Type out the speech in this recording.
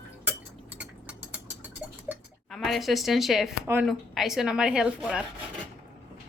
আমার assistant chef অনু আইছইন আমারে help করাত।